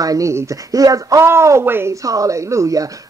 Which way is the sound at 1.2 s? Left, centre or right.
Right.